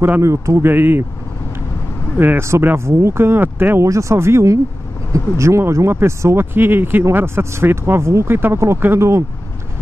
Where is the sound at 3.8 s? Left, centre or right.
Right.